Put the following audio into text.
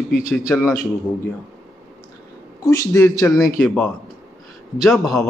पीछे चलना शुरू हो गया। कुछ देर चलने के बाद जब हवा।